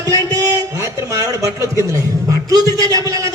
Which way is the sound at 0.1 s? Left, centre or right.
Right.